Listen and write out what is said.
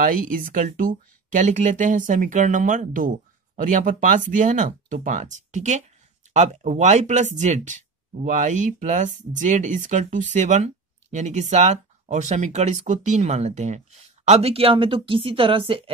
Y is equal to क्या लिख लेते हैं, समीकरण नंबर 2, और यहाँ पर 5 दिया है ना तो 5, ठीक है। अब y plus z is equal to 7 यानी कि 7, और समीकरण इसको 3 मान लेते हैं। अब देखिए हमें तो किसी तरह से